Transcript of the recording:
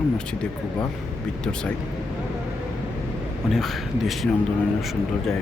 মসজিদে কুবার ভিতর সাইড অনেক দৃষ্টিনন্দন, অনেক সুন্দর জায়গা।